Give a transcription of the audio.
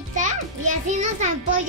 Y así nos apoya.